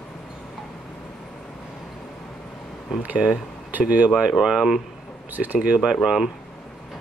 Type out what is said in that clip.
Okay, 2 gigabyte RAM, 16 gigabyte RAM.